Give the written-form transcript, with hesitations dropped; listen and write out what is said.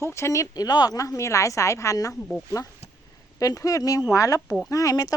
ทุกชนิดอีลอกเนาะมีหลายสายพันธุ์เนาะบุกเนาะ เป็นพืชมีหัวแล้วปลูกง่ายไม่ต้อง